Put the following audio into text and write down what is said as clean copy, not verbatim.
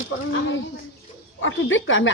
অত দেখো আমি।